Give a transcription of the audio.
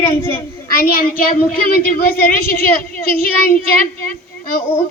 Sir आणि आमच्या मुख्यमंत्री व सर्व शिक्षकांच्या.